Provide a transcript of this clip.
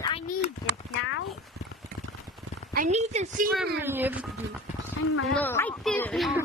I need this now. I need to see him. No. I did.